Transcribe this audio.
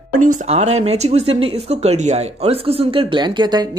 News आ रहा है magic wisdom ने इसको कर दिया है। और इसको सुनकर ग्लैन कहता है।